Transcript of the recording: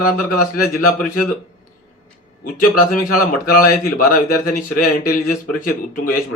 अंतर्गत असलेल्या जिल्हा परिषद उच्च प्राथमिक शाळा मटकराळा येथील 12 विद्यार्थ्यांनी श्रेया इंटेलिजन्स परीक्षेत उत्तुंग यश.